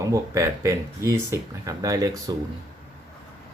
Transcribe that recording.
บวก8เป็น 20 นะครับ ได้เลข0